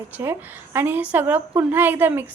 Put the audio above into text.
आणि हे सगळं पुन्हा एकदा मिक्स.